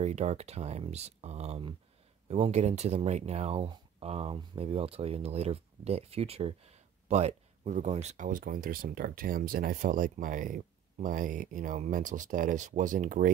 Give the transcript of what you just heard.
Very dark times. We won't get into them right now. Maybe I'll tell you in the later future. But I was going through some dark times, and I felt like my mental status wasn't great.